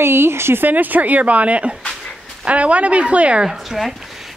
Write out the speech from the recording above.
She finished her ear bonnet. And I want to be clear. Yesterday.